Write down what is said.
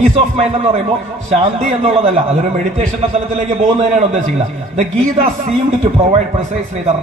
Piece of mind എന്ന് പറയുമ്പോൾ ശാന്തി എന്നുള്ളതല്ല, അതൊരു മെഡിറ്റേഷന്റെ തലത്തിലേക്ക് പോകുന്നതിനാണ് ഉദ്ദേശിക്കുന്നത്. The Gita seemed to provide precisely the